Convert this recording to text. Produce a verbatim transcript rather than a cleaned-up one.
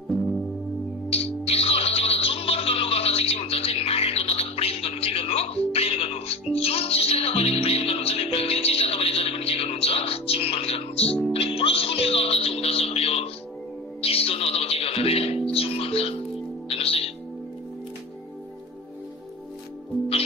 त्यसको अर्थ चाहिँ भन्दा चुम्बन गर्नुको अर्थ चाहिँ के हुन्छ चाहिँ माया गर्नु अथवा प्रेम गर्नु। के गर्नु? प्रेम गर्नु। जुन चिजलाई तपाईँले प्रेम गर्नुहुन्छ नि, त्यो चिजलाई तपाईँले जहिले पनि के गर्नुहुन्छ? चुम्बन गर्नुहुन्छ। अनि प्रोस्कुनियोको अर्थ चाहिँ हुँदछ प्रिय किस गर्नु अथवा के गर्नु अरे? चुम्बन गर्नु। हेर्नुहोस् है। अनि।